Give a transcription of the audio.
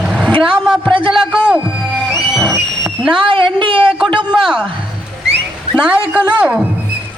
గ్రామ ప్రజలకు నా ఎన్డీఏ కుటుంబ నాయకులు.